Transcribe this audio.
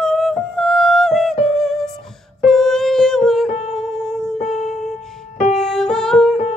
Holiness, for you are holy, you are.